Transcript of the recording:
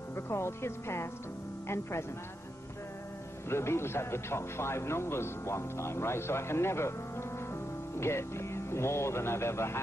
Recalled his past and present. The Beatles had the top 5 numbers one time, right? So I can never get more than I've ever had.